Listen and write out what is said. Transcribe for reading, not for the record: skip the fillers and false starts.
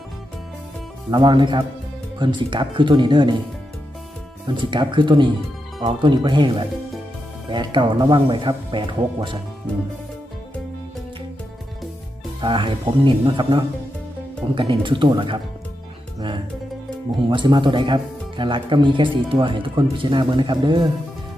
ระวังนะครับ เพิ่นสิกลับคือตัวนี้เด้อนี่ เพิ่นสิกลับคือตัวนี้ ออกตัวนี้ก็แห้งแหละ89ระวังไว้ครับ86ว่าซั่น ถ้าให้ผมเน้นเนาะครับเนาะ ผมก็เน้นชุดโต้ละครับ บ่ฮู้ว่าสิมาตัวใดครับหลักๆก็มีแค่4ตัวให้ทุกคนพิจารณาเบิ่งนะครับ เด้อ